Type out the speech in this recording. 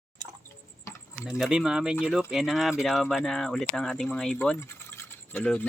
Magandang gabi mga Menyulop. Yan na nga, binababa na ulit ang ating mga ibon. Lulod.